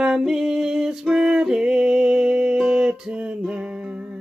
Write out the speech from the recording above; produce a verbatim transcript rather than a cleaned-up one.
I miss my dad tonight.